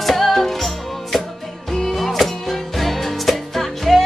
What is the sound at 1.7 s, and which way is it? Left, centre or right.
Music, centre.